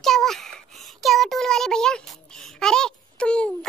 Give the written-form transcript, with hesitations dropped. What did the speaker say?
क्या हुआ, क्या हुआ टूल वाले भैया? अरे तुम।